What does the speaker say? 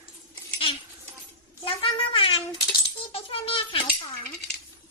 อ่ะ แล้วก็เมื่อวานที่ไปช่วยแม่ขายของ